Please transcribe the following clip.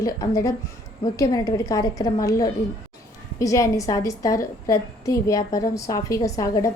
అందడం, ముఖ్యమైనటువంటి కార్యక్రమాల్లో విజయాన్ని సాధిస్తారు. ప్రతి వ్యాపారం సాఫీగా సాగడం.